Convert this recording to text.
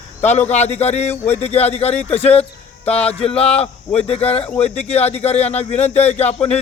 तालुका अधिकारी, वैद्यकीय अधिकारी तसेच जिल्हा वैद्यकीय अधिकारी यांना विनंती आहे की आपण हे.